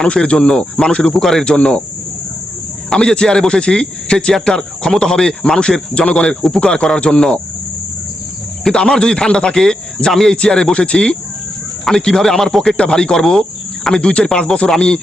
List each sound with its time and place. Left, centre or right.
0.0 s speech: centre
1.5 s speech: left
2.9 s speech: centre
8.6 s speech: centre